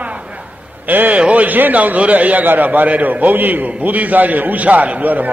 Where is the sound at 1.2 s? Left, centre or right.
Right.